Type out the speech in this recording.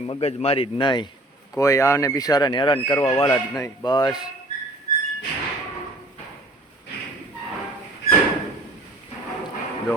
મગજ મારી જ નહીં, કોઈ આને બિચારાને હેરાન કરવા વાળા જ નહીં. બસ. જો.